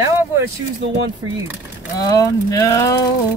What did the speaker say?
Now I'm going to choose the one for you. Oh no.